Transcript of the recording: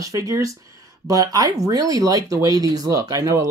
Figures, but I really like the way these look. I know a